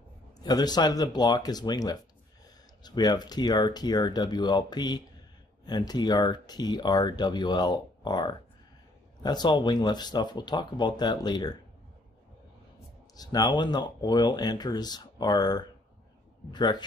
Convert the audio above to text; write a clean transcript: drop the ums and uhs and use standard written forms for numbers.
The other side of the block is wing lift. So we have TR, TRWLP, and TR, TRWLR. That's all wing lift stuff. We'll talk about that later. So now when the oil enters our direct